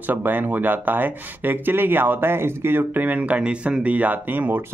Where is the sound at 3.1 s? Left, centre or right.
Right.